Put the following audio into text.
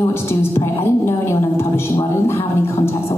What to do was pray. I didn't know anyone in the publishing world. I didn't have any contacts. I